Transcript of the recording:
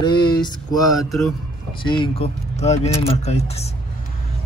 3, 4, 5, todas vienen marcaditas.